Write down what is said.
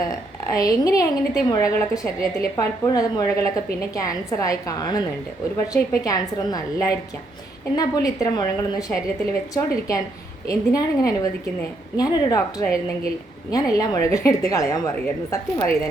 എങ്ങനെയാണ് ഇങ്ങനത്തെ മുഴകളൊക്കെ ശരീരത്തിൽ? പലപ്പോഴും അത് മുഴകളൊക്കെ പിന്നെ ക്യാൻസറായി കാണുന്നുണ്ട്. ഒരു പക്ഷേ ഇപ്പോൾ ക്യാൻസറൊന്നും അല്ലായിരിക്കാം, എന്നാൽ പോലും ഇത്തരം മുഴകളൊന്നും ശരീരത്തിൽ വെച്ചോണ്ടിരിക്കാൻ എന്തിനാണ് ഇങ്ങനെ അനുവദിക്കുന്നത്? ഞാനൊരു ഡോക്ടറായിരുന്നെങ്കിൽ ഞാൻ എല്ലാ മുഴകളും എടുത്ത് കളയാൻ പറയുമായിരുന്നു, സത്യം പറയുന്നത്.